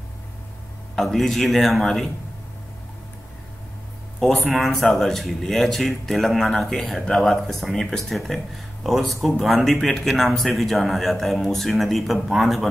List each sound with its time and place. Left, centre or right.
0.9 s speech: centre
4.4 s speech: centre